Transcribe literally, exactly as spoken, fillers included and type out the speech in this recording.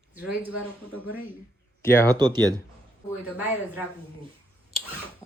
રોજ વાળો ફોટો ભરાય ને. ત્યાં હતો ત્યાં જ. હોય તો બહાર જ રાખવું હોય.